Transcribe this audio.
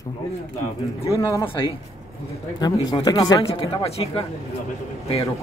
Yo nada más ahí. Encontré una mancha que estaba chica, pero.